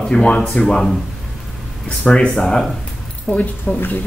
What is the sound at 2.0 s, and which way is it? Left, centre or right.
Speech, left.